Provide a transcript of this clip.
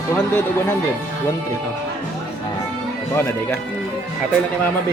200 o 100? 1 3. Ah, ibaw na di ka. Atay lang ni Mama be.